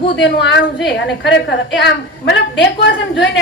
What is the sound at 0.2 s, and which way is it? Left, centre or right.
A woman's voice, left.